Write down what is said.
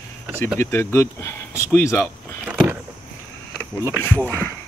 See if we get that good squeeze out we're looking for.